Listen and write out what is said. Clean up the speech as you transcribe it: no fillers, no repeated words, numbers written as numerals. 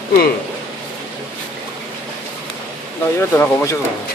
うん。なんかやるとなんか面白そうだな。